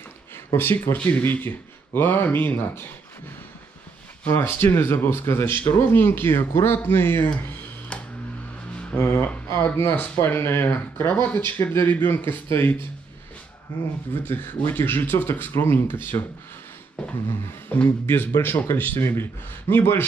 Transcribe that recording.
Во всей квартире, видите, ламинат. А, стены забыл сказать, что ровненькие, аккуратные. Одна спальная кроваточка для ребенка стоит. Ну, у этих жильцов так скромненько все. Без большого количества мебели. Небольшой.